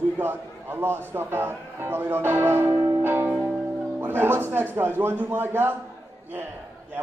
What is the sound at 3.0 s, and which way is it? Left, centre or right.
Music, right.